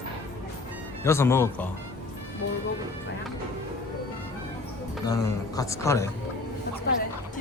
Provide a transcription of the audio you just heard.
여기서 먹을까? 뭘 먹을 거야? 나는 카츠카레. 카츠카레.